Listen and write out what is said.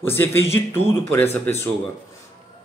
Você fez de tudo por essa pessoa.